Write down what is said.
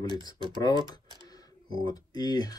Таблицы поправок. Вот. И